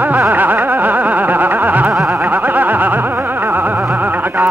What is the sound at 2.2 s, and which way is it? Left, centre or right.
Music, right.